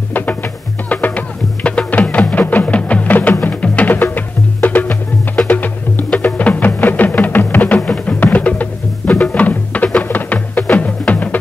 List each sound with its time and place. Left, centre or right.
0.1 s music: left